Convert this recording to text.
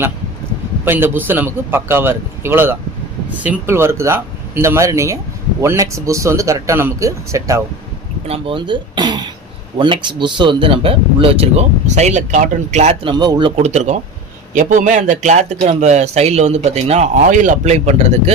இப்போ இந்த புஷ்ஷு நமக்கு பக்காவாக இருக்குது. இவ்வளோதான், சிம்பிள் ஒர்க்கு தான். இந்த மாதிரி நீங்கள் 1x push வந்து கரெக்டாக நமக்கு செட் ஆகும். இப்போ நம்ம வந்து 1x push வந்து நம்ம உள்ளே வச்சுருக்கோம். சைடில் காட்டன் கிளாத் நம்ம உள்ளே கொடுத்துருக்கோம். எப்போவுமே அந்த கிளாத்துக்கு நம்ம சைடில் வந்து பார்த்திங்கன்னா ஆயில் அப்ளை பண்ணுறதுக்கு.